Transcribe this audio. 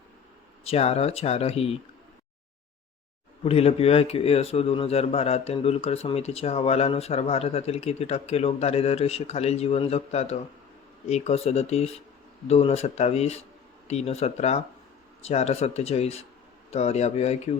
चार, चारही. पुढील PYQ ASO 2012. Tendulkar समितीच्या अहवालानुसार भारतातील किती टक्के लोक दारिद्र्यरेषेखालील जीवन जगतात? 1 37, 2 27, 3 17, 4 47. तर या PYQ.